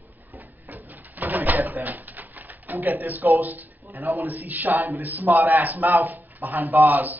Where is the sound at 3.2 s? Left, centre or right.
Right.